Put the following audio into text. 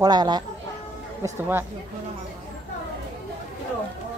Pola elek. Wis tuwek.